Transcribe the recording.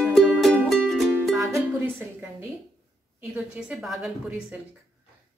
మనము భాగల్పూరి సిల్క్ అండి. ఇది వచ్చేసి భాగల్పూరి సిల్క్.